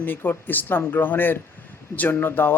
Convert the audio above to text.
নিকট ইসলাম গ্রহণের জন্য দাওয়াত।